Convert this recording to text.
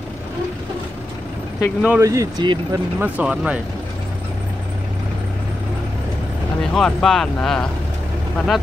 เทคโนโลยีจีนเพิ่นมาสอนไว้ อันนี้ฮอดบ้าน บ้านนา